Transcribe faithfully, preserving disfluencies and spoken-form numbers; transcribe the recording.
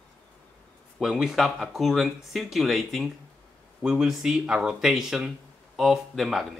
When we have a current circulating, we will see a rotation of the magnet.